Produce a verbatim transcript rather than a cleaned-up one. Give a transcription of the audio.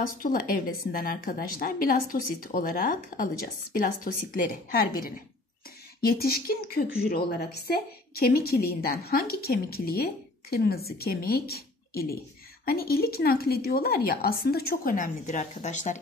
Blastula evresinden arkadaşlar blastosit olarak alacağız. Blastositleri her birini. Yetişkin kök hücre olarak ise kemik iliğinden, hangi kemik iliği? Kırmızı kemik iliği. Hani ilik nakli diyorlar ya, aslında çok önemlidir arkadaşlar.